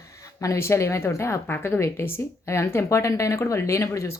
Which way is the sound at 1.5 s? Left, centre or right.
Left.